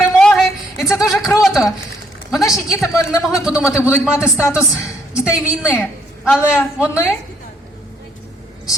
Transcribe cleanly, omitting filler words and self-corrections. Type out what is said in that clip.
Перемоги, і це дуже круто. Бо наші діти, ми не могли подумати, будуть мати статус дітей війни, але вони.